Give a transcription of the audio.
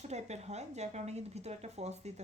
টাইপের হয়, যার কারণে কিন্তু ভিতরে একটা ফলস দিতে।